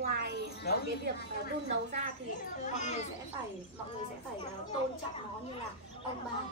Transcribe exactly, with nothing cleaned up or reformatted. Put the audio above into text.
Ngoài cái việc đun nấu ra thì mọi người sẽ phải mọi người sẽ phải tôn trọng nó như là ông bà.